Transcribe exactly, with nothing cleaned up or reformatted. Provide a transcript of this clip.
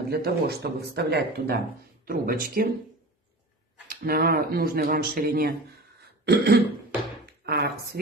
Для того, чтобы вставлять туда трубочки на нужной вам ширине. А